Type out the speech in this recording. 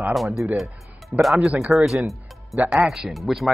I don't want to do that. But I'm just encouraging the action, which might